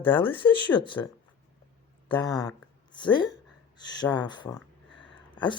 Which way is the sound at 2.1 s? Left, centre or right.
Centre.